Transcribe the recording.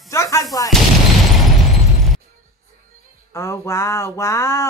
Jeonghan's like, oh wow, wow.